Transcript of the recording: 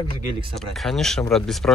Также гелик собрать? Конечно, брат, без проблем.